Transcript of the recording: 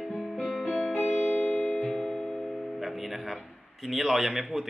แบบนี้นะครับ ทีนี้เรายังไม่พูด